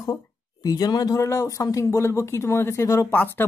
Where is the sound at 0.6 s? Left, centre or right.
Left.